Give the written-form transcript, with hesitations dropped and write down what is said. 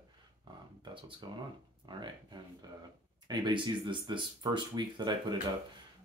That's what's going on. All right, and anybody sees this first week that I put it up,